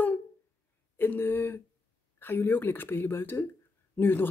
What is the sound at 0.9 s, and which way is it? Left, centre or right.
Speech, left.